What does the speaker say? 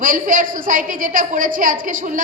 Welfare society যেটা করেছে আজকে শুনলাম।